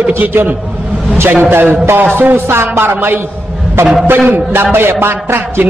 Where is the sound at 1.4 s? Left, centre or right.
Right.